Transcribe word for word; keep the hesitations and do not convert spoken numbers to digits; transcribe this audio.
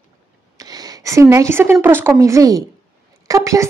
Συνέχισε την προσκομιδή. Κάποια